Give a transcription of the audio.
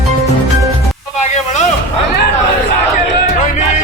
आगे बढ़ो.